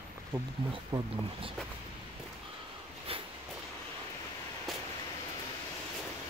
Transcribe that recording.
Кто бы мог подумать.